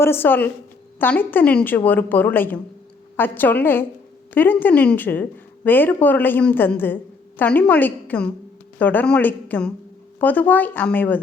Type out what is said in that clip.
ஒரு சொல் தனித்து நின்று ஒரு பொருளையும், அச்சொல்லே பிரிந்து நின்று வேறு பொருளையும் தந்து தனிமொழிக்கும் தொடர்மொழிக்கும் பொதுவாய் அமைவது.